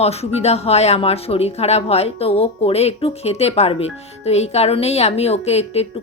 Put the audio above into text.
অসুবিধা হয়, আমার শরীর খারাপ হয়, তো ও করে একটু খেতে পারবে। তো এই কারণেই আমি ওকে একটু একটু।